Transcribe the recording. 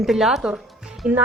Вентилятор. І